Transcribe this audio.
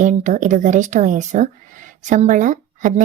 8, ಇದು ಗರಿಷ್ಠ ವಯಸ್ಸು. ಸಂಬಳ.